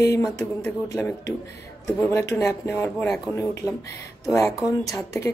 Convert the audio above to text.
এই মাত্র ঘুম থেকে উঠলাম, একটু দুপুরবেলা একটু ন্যাপ নেওয়ার পর এখনই উঠলাম। তো এখন ছাদ থেকে।